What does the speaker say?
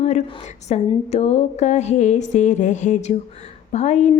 સંતો કહે છે રહેજો ભાઈ.